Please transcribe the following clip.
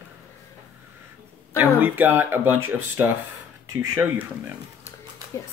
And we've got a bunch of stuff to show you from them. Yes.